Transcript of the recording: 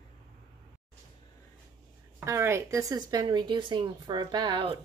All right, this has been reducing for about